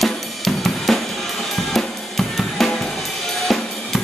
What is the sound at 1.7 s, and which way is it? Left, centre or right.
Drum kit, centre.